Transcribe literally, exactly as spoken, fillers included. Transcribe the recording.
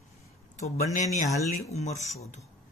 તો બંનેની હાલની ઉંમર શોધો.